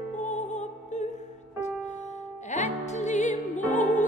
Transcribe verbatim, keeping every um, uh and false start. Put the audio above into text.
Og burt, elli.